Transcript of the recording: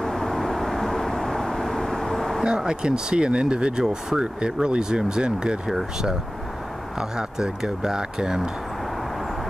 Now I can see an individual fruit. It really zooms in good here, so I'll have to go back and